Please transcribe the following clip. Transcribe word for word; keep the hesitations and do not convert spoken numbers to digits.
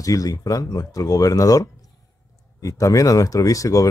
Gildo Insfrán, nuestro gobernador, y también a nuestro vicegobernador.